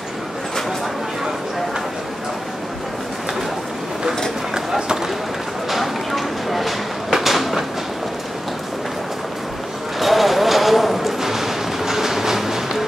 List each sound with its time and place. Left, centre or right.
4.6 s run: right
5.7 s a sound: centre
9.9 s clip-clop: centre